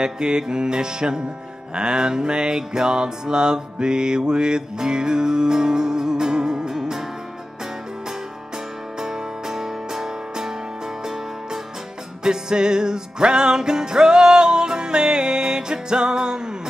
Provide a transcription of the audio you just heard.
Recognition, and may God's love be with you. This is ground control to Major Tom.